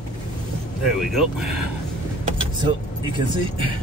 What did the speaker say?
There we go. So you can see.